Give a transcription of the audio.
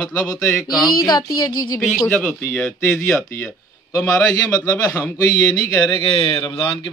मतलब होता है एक काम ईद आती है, जी जी बिल्कुल, जब होती है तेजी आती है, तो हमारा ये मतलब है, हम कोई ये नहीं कह रहे कि रमजान की।